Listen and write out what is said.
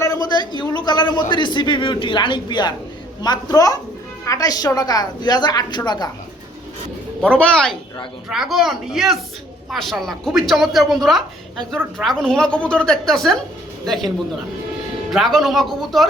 কালারের মধ্যে, ইউলো কালারের মধ্যে recipe beauty running pair, মাত্র 2800 টাকা, 2800 টাকা। বড় ভাই। Dragon. Dragon, yes, মাশাআল্লাহ, খুবই চমৎকার বন্ধুরা। একজন ড্রাগন হুমা কবুতর দেখতেছেন, দেখেন বন্ধুরা, ড্রাগন হুমা কবুতর।